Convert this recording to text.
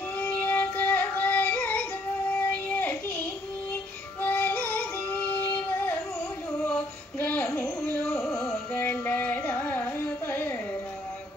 వరదాయకిని వలదేవములో గములో గలదా.